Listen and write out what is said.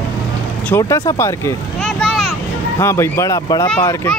छोटा सा पार्क है। हाँ भाई, बड़ा बड़ा पार्क है।